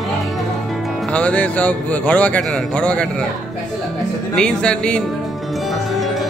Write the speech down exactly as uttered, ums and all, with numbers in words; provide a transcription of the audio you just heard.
আমাদের সব ঘরোয়া ক্যাটারার, ঘরোয়া ক্যাটারার। নিন স্যার নিন।